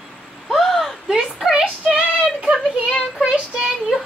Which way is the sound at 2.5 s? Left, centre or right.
Centre.